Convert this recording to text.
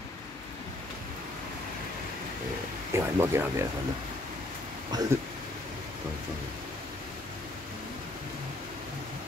Yeah, anyway, I might get over there now. Bye.